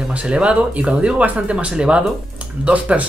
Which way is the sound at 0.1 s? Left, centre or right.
Right.